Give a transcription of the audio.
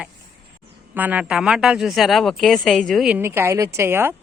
మన టమాటాలు చూసారా, ఒకే సైజు ఎన్ని కాయలు వచ్చాయో.